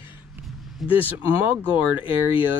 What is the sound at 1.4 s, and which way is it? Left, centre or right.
Speech, right.